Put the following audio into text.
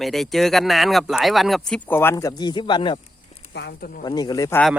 ไม่ได้เจอกันนานครับหลายวันครับ10 กว่าวันเกือบ20 วันครับ ปลามันตัวน้อย วันนี้ก็เลยพามา